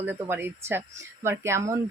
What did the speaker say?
তোমার ইচ্ছা, তোমার কেমন।